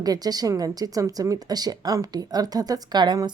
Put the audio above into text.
शेवग्याच्या शेंगांची चमचमीत अशी आमटी, अर्थातच काळ्या.